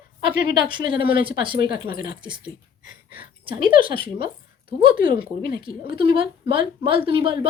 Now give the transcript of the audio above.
আপনি আপনি ডাক শুনে যেন মনে হচ্ছে পাশের বাড়ি কাকিমাকে ডাকছিস তুই। জানি তো শাশুড়ি মা, তবুও তুই ওরম করবি নাকি? আমাকে তুমি বল বল বল, তুমি বল।